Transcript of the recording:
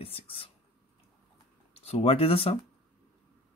6. So what is the sum?